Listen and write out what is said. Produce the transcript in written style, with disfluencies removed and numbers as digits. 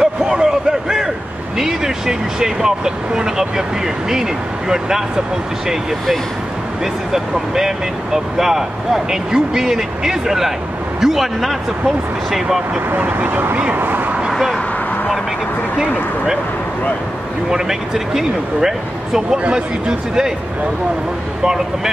The corner of their beard. Neither shall you shave off the corner of your beard, meaning you are not supposed to shave your face. This is a commandment of God. Right. And you being an Israelite, you are not supposed to shave off the corners of your beard because you want to make it to the kingdom, correct? Right. You want to make it to the kingdom, correct? So what must you do today? Follow the commandment.